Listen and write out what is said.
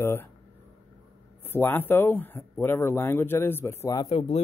Flatho, whatever language that is, but Flatho blue.